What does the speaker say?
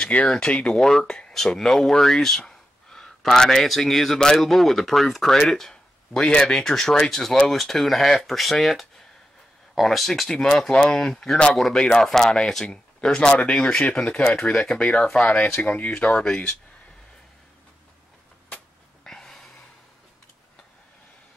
Guaranteed to work, so no worries. Financing is available with approved credit. We have interest rates as low as 2.5% on a 60-month loan. You're not going to beat our financing. There's not a dealership in the country that can beat our financing on used RVs.